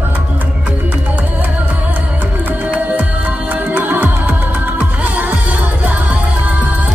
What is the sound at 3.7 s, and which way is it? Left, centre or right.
Music, right.